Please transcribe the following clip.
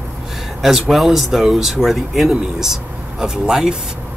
as well as those who are the enemies of life,